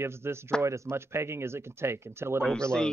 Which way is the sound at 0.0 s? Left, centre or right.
Right.